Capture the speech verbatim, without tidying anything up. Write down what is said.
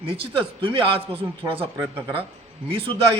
निश्चितच तुम्ही आजपासून थोडासा प्रयत्न करा. मी सुद्धा.